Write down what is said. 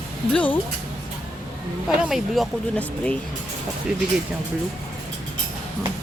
Blue? Parang may blue ako doon na spray. Tapos bibili ng blue.